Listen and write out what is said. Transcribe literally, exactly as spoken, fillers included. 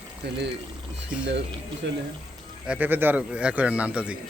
তাহলে শিলটা কুচাইলে। পেঁপে দেওয়ার এ করেন না আন্তাজি।